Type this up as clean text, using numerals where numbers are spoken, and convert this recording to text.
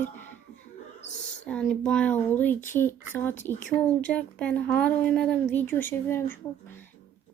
Yani bayağı oldu. 2 saat 2 olacak. Ben hala uyumadım. Video çekiyorum çok.